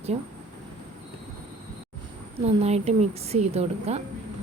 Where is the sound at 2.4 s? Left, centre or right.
Centre.